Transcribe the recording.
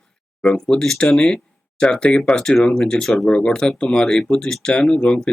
এবং প্রতিষ্ঠানে 4 থেকে 5টি রং পেন্সিল সরবরাহ, অর্থাৎ তোমার এই প্রতিষ্ঠান রং।